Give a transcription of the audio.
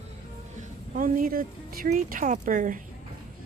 I'll need a tree topper.